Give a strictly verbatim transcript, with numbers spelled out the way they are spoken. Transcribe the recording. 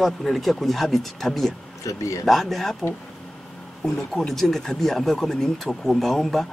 Wapi? Unaelekea kwenye habit, tabia. Tabia. Baada ya hapo unakuwa unajenga tabia ambayo kama ni mtu wa kuombaomba.